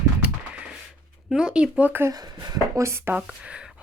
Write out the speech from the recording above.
Ну і поки ось так.